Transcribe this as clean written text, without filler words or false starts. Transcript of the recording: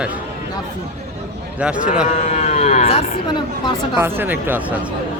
Jersey না? Jersey মানে percent. Percent একটু আছে। আচ্ছা।